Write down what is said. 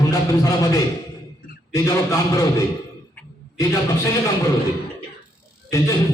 Honda परिसरामध्ये ते जेव्हा काम करत होते, ते ज्या पक्षाचे काम करत होते, त्यांच्याशी.